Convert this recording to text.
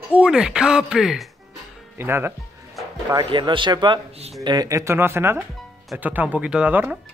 ¡Un escape! Y nada, para quien no sepa, esto no hace nada. Esto está un poquito de adorno.